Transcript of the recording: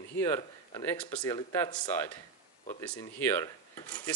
Here, and especially that side, what is in here. This